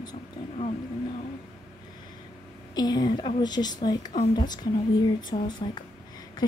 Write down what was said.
Something. I don't even know. And I was just like, that's kind of weird. So I was like, because